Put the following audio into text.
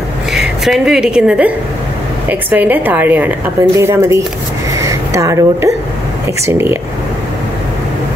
Front view ഇരിക്കുന്നത് XYന്റെ താഴെയാണ്. അപ്പോൾ എന്ത് ചെയ്താൽ മതി? താഴോട്ട് എക്സ്റ്റെൻഡ് ചെയ്യാം.